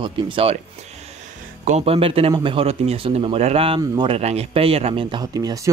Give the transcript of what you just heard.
Optimizadores. Como pueden ver, tenemos mejor optimización de memoria RAM, More RAM Space, herramientas de optimización.